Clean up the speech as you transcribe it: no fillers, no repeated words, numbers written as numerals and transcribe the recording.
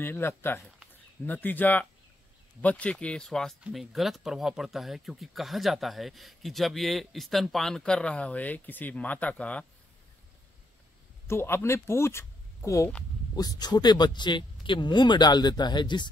लगता है। नतीजा बच्चे के स्वास्थ्य में गलत प्रभाव पड़ता है, क्योंकि कहा जाता है कि जब ये स्तनपान कर रहा है किसी माता का, तो अपने पूंछ को उस छोटे बच्चे के मुंह में डाल देता है, जिस।